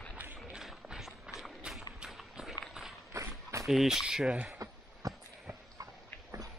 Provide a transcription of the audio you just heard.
És.